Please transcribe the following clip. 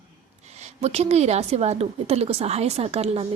ముఖ్యంగా ఈ రాశి వారు ఇతరులకు సహాయ సహకారాలను